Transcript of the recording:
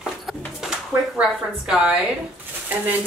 Quick reference guide, and then